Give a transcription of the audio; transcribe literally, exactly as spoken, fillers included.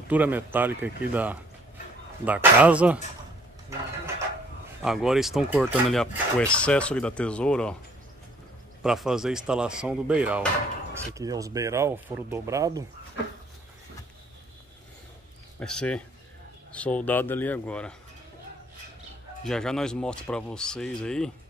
Estrutura metálica aqui da, da casa. Agora estão cortando ali a, o excesso ali da tesoura, ó, para fazer a instalação do beiral. Esse aqui é os beiral, foram dobrados. Vai ser soldado ali agora. Já já nós mostramos para vocês aí.